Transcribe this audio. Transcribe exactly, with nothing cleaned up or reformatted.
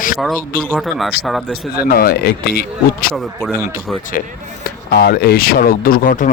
সড়ক দুর্ঘটনা সারা দেশে যেন একটি উৎসবে পরিণত হয়েছে। আর এই সড়ক দুর্ঘটনা।